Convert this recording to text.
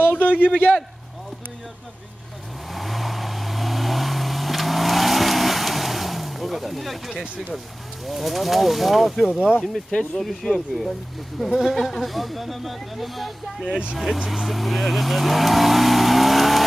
Olduğu gibi gel. Aldığın yerden vinci kaçar. O kadar. Kesti gazı. Ne atıyor da? Şimdi test sürüşü yapıyor. Deneme. Keşke çıksın buraya kadar.